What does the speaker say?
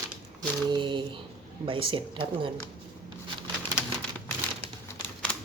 มีใบเสร็จรับเงิน